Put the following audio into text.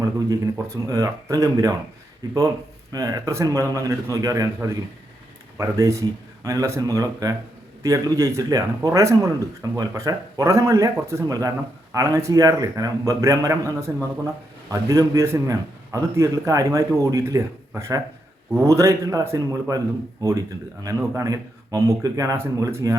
സിനിമകളൊക്കെ വിജയിക്കുന്നത് കുറച്ചും അത്രയും ഗംഭീരമാണ്. ഇപ്പോൾ എത്ര സിനിമകൾ നമ്മളങ്ങനെ എടുത്ത് നോക്കിയാൽ അറിയാൻ സാധിക്കും. പരദേശി അങ്ങനെയുള്ള സിനിമകളൊക്കെ തിയേറ്ററിൽ വിജയിച്ചിട്ടില്ല. അങ്ങനെ കുറേ സിനിമകളുണ്ട് ഇഷ്ടംപോലെ. പക്ഷേ കുറേ സിനിമകളില്ല, കുറച്ച് സിനിമകൾ. കാരണം ആളങ്ങനെ ചെയ്യാറില്ല. കാരണം ഭ്രമരം എന്ന സിനിമ എന്ന് പറഞ്ഞാൽ അതിഗംഭീര സിനിമയാണ്. അത് തിയേറ്ററിൽ കാര്യമായിട്ട് ഓടിയിട്ടില്ല. പക്ഷേ കൂടുതലായിട്ടുള്ള സിനിമകൾ പലതും ഓടിയിട്ടുണ്ട്. അങ്ങനെ നോക്കുകയാണെങ്കിൽ മമ്മൂക്കൊക്കെയാണ് ആ സിനിമകൾ ചെയ്യാൻ.